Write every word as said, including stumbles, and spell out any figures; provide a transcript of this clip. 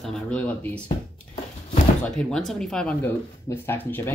Them. I really love these. So I paid one seventy-five on Goat with tax and shipping.